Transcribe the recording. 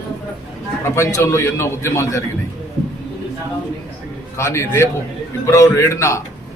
ప్రపంచంలో ఎన్నో ఉద్యమాలు జరిగినాయి. కానీ రేపు ఫిబ్రవరి 7న.